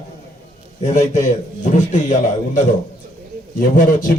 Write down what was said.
ఏదైతే దృష్టి ఇలా ఉన్నదో ఎవరు వచ్చి.